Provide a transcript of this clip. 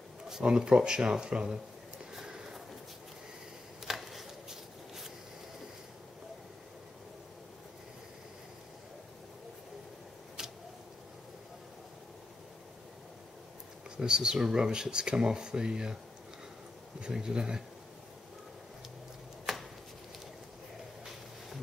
On the prop shaft rather. So this is sort of rubbish that's come off the thing today.